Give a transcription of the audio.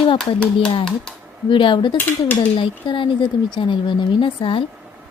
वापरलेली आहेत. व्हिडिओ आवडत असेल तर व्हिडिओ लाईक करा आणि जर तुम्ही चॅनलवर नवीन असाल.